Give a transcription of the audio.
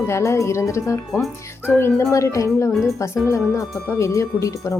வேலை இருந்துட்டு தான் இருக்கும். ஸோ இந்த மாதிரி டைமில் வந்து பசங்களை வந்து அப்பப்போ வெளியே கூட்டிகிட்டு போகிற.